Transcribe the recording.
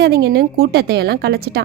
கூட்டத்தை எல்லாம் கலைச்சிட்டான்.